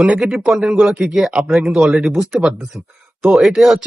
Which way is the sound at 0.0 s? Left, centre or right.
Centre.